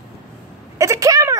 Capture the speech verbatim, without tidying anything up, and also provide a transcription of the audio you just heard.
It's a camera!